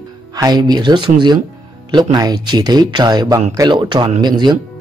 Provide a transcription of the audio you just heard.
hay bị rớt xuống giếng. Lúc này chỉ thấy trời bằng cái lỗ tròn miệng giếng.